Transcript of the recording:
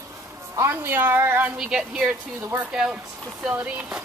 On we are, on we get here to the workout facility.